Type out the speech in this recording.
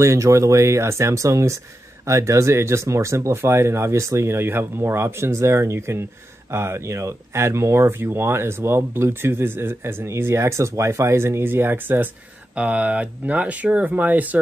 Enjoy the way Samsung's does it. It's just more simplified, and obviously, you know, you have more options there, and you can, you know, add more if you want as well. Bluetooth is an easy access. Wi-Fi is an easy access. Not sure if my